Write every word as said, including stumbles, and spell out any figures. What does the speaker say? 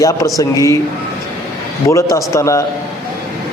या प्रसंगी बोलत असताना.